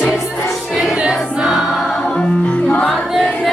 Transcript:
Стежки не знав, мати.